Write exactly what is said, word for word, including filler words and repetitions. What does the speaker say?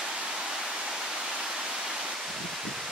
(no speech)